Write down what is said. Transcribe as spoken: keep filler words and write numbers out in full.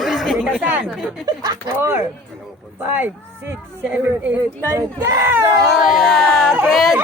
Four, five, six, seven, eight, nine, ten! Ah,